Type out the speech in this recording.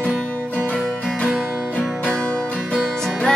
So